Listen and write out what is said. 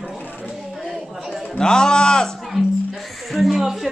Nahlas!